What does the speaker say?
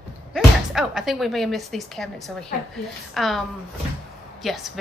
Very nice. Oh, I think we may have missed these cabinets over here. Yes. Yes,